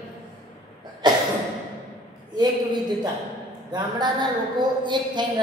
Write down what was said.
એકવિધતા, ગામડાના લોકો એક થઈને.